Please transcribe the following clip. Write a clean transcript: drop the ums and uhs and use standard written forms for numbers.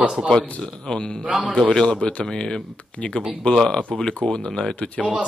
Прабхупад, он говорил об этом, и книга была опубликована на эту тему.